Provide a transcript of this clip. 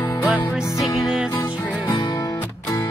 What we're seeking is the truth.